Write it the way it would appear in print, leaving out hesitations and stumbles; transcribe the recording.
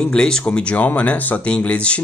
Inglês como idioma, né? Só tem inglês e chinês.